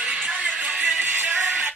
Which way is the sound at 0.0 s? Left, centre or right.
Centre.